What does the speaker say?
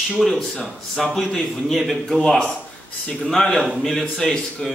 Щурился забытый в небе глаз, сигналил милицейскую.